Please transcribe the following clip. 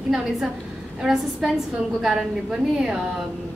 किनभने एउटा सस्पेन्स फिल्मको कारणले पनि।